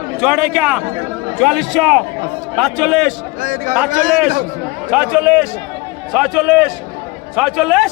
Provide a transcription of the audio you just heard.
4 টাকা, 4400, 45, 45, 46, 46, 46।